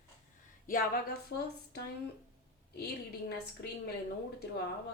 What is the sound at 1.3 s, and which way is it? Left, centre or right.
Speech, left.